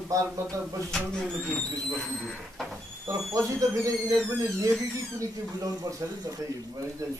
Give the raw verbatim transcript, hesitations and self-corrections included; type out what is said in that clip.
पार्कमा त बसिसक्नु हुनु बिस वर्ष। तर पछि त फेरि यिनीहरू पनि नेभी कि कुनै के बुझाउनु पर्छ अरे नि त, खै मैले।